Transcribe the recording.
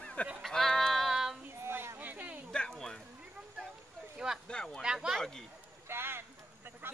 Okay. That one. You want that one? That one? Doggy. Ben.